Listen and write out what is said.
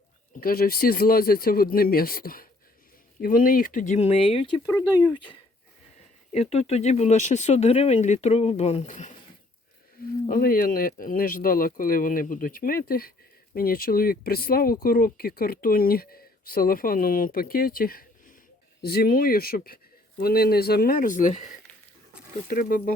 Каже, всі злазяться в одне місто. І вони їх тоді миють і продають. І то тоді було 600 гривень літрова банка. Але я не ждала, коли вони будуть мити. Мені чоловік прислав у коробки картонні в салафановому пакеті. Зимою, щоб вони не замерзли, то треба.